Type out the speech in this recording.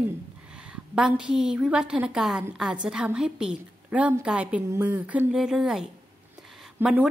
บางทีวิวัฒนาการอาจจะทำให้ปีกเริ่มกลายเป็นมือขึ้นเรื่อยๆ มนุษย์